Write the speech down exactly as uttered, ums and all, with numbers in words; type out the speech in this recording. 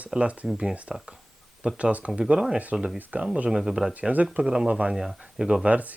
Elastic Beanstalk. Podczas konfigurowania środowiska możemy wybrać język programowania, jego wersję,